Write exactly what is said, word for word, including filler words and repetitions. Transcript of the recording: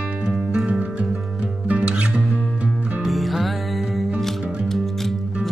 Behind.